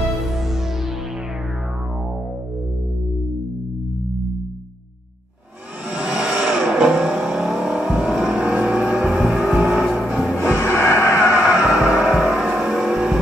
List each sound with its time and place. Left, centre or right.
0.0 s music: centre
5.9 s vehicle: centre
10.5 s a sound: left
11.6 s music: centre
12.2 s vehicle: centre